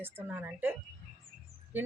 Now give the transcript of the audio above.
చేస్తున్నానంటే.